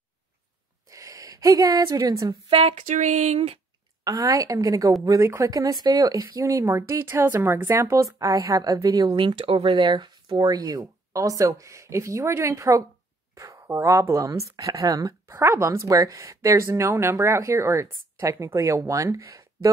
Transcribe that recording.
Hey guys, we're doing some factoring. I am going to go really quick in this video. If you need more details or more examples, I have a video linked over there for you. Also, if you are doing problems where there's no number out here, or it's technically a 1,